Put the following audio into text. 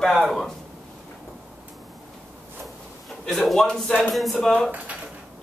Bad one? Is it one sentence about?